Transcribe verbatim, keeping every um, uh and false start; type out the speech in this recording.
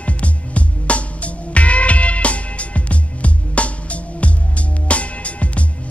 (no speech)